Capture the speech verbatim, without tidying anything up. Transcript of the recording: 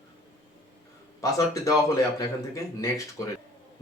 পাসওয়ার্ডটি দেওয়া হলে আপনি এখান থেকে নেক্সট করে।